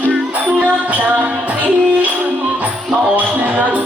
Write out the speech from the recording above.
นับจากนี้ต่อเนื่อง